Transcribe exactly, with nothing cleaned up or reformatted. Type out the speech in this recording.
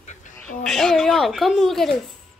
Hey y'all, come look at this.